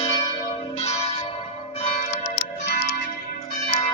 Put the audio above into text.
(no speech)